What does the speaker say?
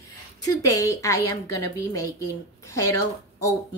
Today I am gonna be making keto oatmeal.